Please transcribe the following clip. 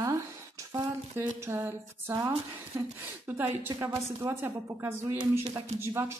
4 czerwca. Tutaj ciekawa sytuacja, bo pokazuje mi się taki dziwaczny